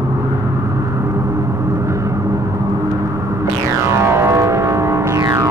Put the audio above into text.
(no speech)